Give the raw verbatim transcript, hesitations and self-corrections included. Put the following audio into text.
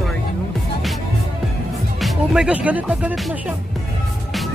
Oh my gosh, galit na galit na siya.